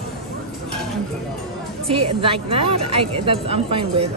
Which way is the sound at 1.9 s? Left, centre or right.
Centre.